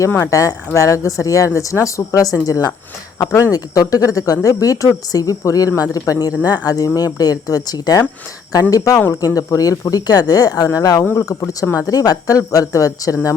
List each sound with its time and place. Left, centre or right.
0.3 s a woman's voice: left
3.2 s a woman's voice: left
3.5 s a woman's voice: left
11.1 s a woman's voice: left
11.9 s speech: left